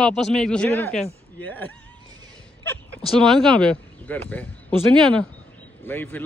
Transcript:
आपस में एक दूसरे की तरफ क्या है? सलमान कहाँ पे? घर पे। उसने नहीं आना? नहीं, फिर।